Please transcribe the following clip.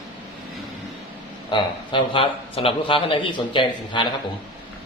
สำหรับลูกค้าท่านใดที่สนใจในสินค้านะครับผม